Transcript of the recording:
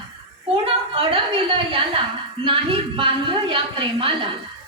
कोण अडविल याला, नाही बांध या प्रेमाला.